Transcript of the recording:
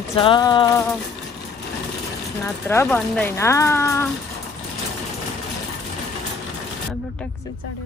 नत्र बन्दैन। अब ट्याक्सी चढ्यो।